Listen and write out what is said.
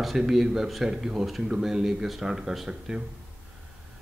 से भी एक वेबसाइट की होस्टिंग डोमेन लेकर स्टार्ट कर सकते हो।